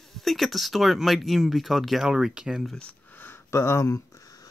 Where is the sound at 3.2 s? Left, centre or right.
Left.